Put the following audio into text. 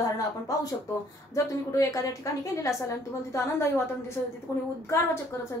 उदाहरणं आपण पाहू शकतो. जर तुम्ही कुठे एखाद्या ठिकाणी गेलेला असाल आणि तुम्हाला तिथं आनंदायी वातावरण दिसत, तिथे कोणी उद्गारवाचक करत असेल.